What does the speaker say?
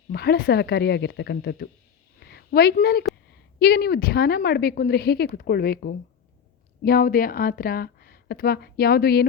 ಬಹಳ ಸಹಕಾರಿಯಾಗಿರ್ತಕ್ಕಂಥದ್ದು. ವೈಜ್ಞಾನಿಕ ಈಗ ನೀವು ಧ್ಯಾನ ಮಾಡಬೇಕು ಅಂದರೆ ಹೇಗೆ ಕುತ್ಕೊಳ್ಬೇಕು? ಯಾವುದೇ ಆ ಥರ ಅಥವಾ ಯಾವುದು ಏನು.